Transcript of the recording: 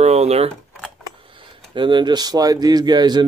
Around there, and then just slide these guys in.